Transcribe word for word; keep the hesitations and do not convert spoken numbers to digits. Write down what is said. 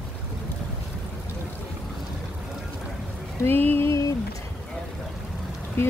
With